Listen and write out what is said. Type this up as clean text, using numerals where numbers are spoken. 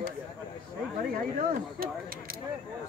Hey, buddy, how you doing?